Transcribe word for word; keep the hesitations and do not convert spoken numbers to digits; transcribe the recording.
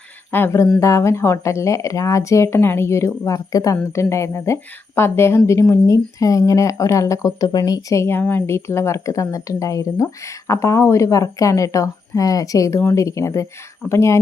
വൃന്ദാവൻ ഹോട്ടലിലെ രാജേട്ടനാണ് ഈ ഒരു വർക്ക് തന്നിട്ടുണ്ടായിരുന്നത്. അപ്പോൾ അദ്ദേഹം ഇതിന് മുന്നേ ഇങ്ങനെ ഒരാളുടെ കൊത്തുപണി ചെയ്യാൻ വേണ്ടിയിട്ടുള്ള വർക്ക് തന്നിട്ടുണ്ടായിരുന്നു. അപ്പോൾ ആ ഒരു വർക്കാണ് കേട്ടോ ചെയ്തുകൊണ്ടിരിക്കുന്നത്. അപ്പോൾ ഞാൻ.